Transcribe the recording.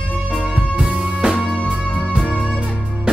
(no speech)